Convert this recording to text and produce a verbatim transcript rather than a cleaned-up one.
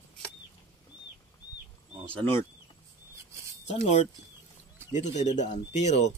Oh, sa north. Sa north, dito tayo dadaan. Pero,